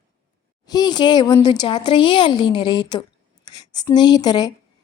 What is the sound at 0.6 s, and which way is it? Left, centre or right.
A woman's voice, centre.